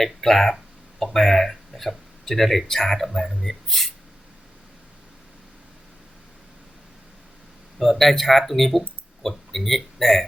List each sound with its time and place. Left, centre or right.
0.0 s speech: centre
7.9 s speech: centre